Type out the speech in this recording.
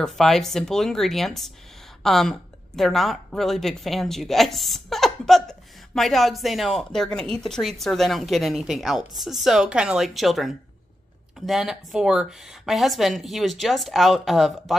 Five simple ingredients. They're not really big fans, you guys, but my dogs, they know they're going to eat the treats or they don't get anything else. So kind of like children. Then for my husband, he was just out of